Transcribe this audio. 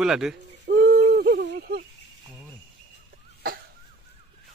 लादो।